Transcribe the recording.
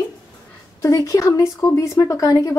तो देखिए हमने इसको 20 मिनट पकाने के